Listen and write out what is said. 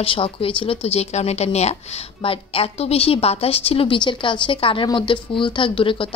শখ হয়েছিল, তো যে কারণে এটা নেয়া। বাট এত বেশি বাতাস ছিল বিচের কাছে, কানের মধ্যে ফুল থাক দূরের কথা।